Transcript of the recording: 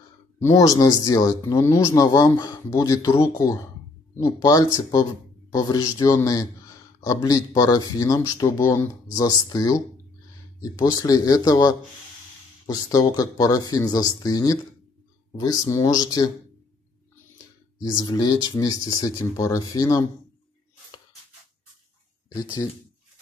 Можно сделать, но нужно вам будет руку, ну, пальцы поврежденные облить парафином, чтобы он застыл. И после этого, после того, как парафин застынет, вы сможете извлечь вместе с этим парафином эти